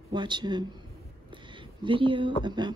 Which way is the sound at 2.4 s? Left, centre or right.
Centre.